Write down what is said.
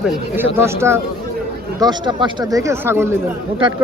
এসে 10টা 5টা দেখে ছাগল নেবেন। হুটহাট।